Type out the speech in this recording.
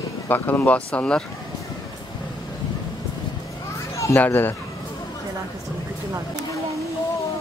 Bakalım bu aslanlar neredeler?